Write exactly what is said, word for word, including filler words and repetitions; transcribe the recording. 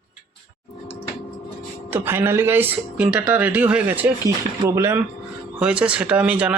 তো finally guys, প্রিন্টারটা ready হয়ে গেছে। কী কী প্রবলেম হয়েছে সেটা আমি জানা।